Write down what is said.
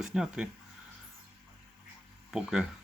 Зняти. Поки.